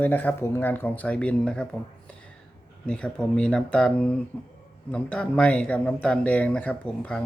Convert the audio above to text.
ด้วยนะครับ ผมงานของสายบินนะครับผม นี่ครับผมมีน้ำตาล ไหม้กับน้ำตาลแดงนะครับ ผมพัง